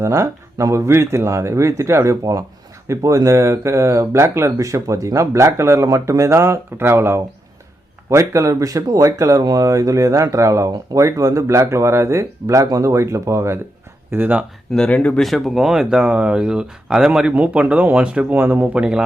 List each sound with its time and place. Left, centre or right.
0.0 s speech: right
9.4 s speech: right
14.1 s speech: right
14.8 s speech: centre
15.2 s speech: centre
17.3 s speech: right
18.3 s speech: right
18.7 s speech: centre